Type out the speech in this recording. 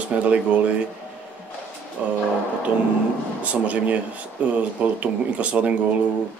Jsme nedali góly, potom samozřejmě po tom inkasovaném gólu.